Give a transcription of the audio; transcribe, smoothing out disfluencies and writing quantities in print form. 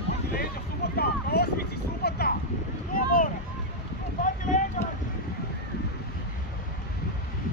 Pazi leđa, Subota, ka osmici, Subota! Tu moraš! Tu pazi leđa!